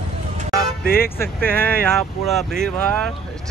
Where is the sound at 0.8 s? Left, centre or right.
Left.